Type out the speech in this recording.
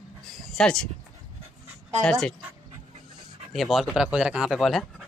Search search it. ये ball को पूरा खोज रहा कहाँ पे बॉल है।